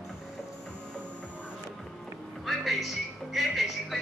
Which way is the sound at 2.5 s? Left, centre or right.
Centre.